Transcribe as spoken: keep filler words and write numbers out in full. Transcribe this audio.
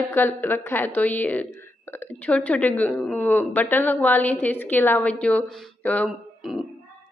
कर रखा है। तो ये छोटे छोटे बटन लगवा लिए थे। इसके अलावा जो।